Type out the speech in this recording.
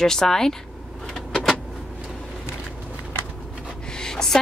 Side.